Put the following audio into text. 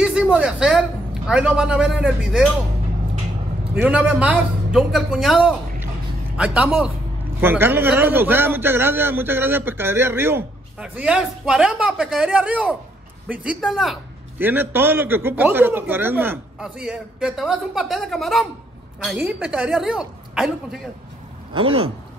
De hacer. Ahí lo van a ver en el video. Y una vez más, Yunque el cuñado. Ahí estamos. Juan Carlos Guerrero Sauceda, muchas gracias, Pescadería Río. Así es, Cuaresma, Pescadería Río. Visítenla. Tiene todo lo que ocupa para tu cuaresma. Así es. Que te vas a hacer un pastel de camarón. Ahí, Pescadería Río. Ahí lo consigues. Vámonos.